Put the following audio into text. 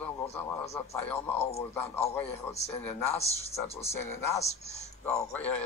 گفتم از پیام آوردن آقای حسین نصر، سید حسین نصر و آقای.